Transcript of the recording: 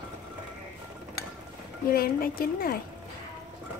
Dưa leo nó đã chín rồi.